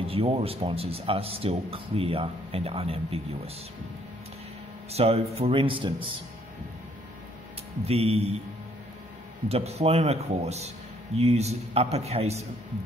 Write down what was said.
Your responses are still clear and unambiguous. So, for instance, the diploma course, use uppercase.